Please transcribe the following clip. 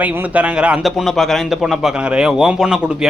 இவனுக்கு தரேங்கிற, அந்த பொண்ணை பார்க்குறேன் இந்த பொண்ணை பார்க்குறேங்கிற, உன் பொண்ணை கொடுப்பியா?